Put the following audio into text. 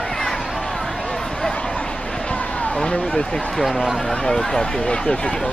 I wonder what they think's going on in that helicopter. Like there's this.